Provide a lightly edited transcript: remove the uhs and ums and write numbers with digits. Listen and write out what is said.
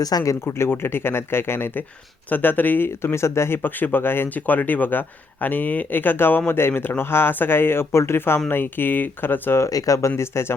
सांगेन कुठले कुठले ठिकाण आहेत, काय काय नाही ते. सध्या तरी तुम्ही सध्या हे पक्षी बघा, यांची क्वालिटी बघा. आणि एका गावामध्ये आहे मित्रांनो, हा असा काही पोल्ट्री फार्म नाही की खरंच एका बंदिस्त ह्याच्या.